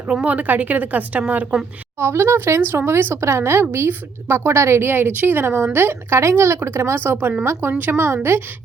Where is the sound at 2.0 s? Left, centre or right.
Right.